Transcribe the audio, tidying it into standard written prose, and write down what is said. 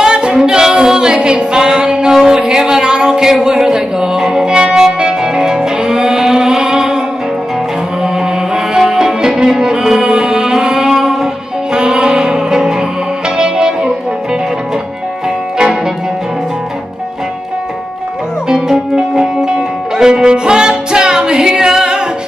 To know they can't find no heaven, I don't care where they go. Hard time here.